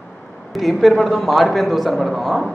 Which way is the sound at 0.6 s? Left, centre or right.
Centre.